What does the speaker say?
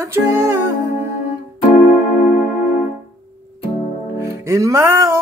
Drown in my